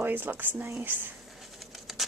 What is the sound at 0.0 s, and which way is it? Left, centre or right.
Speech, right.